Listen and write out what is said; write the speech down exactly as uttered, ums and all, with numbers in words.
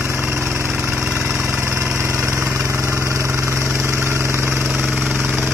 (no speech)